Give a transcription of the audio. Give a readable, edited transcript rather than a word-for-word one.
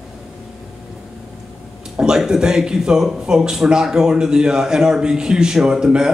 I'd like to thank you folks for not going to the NRBQ show at the Met.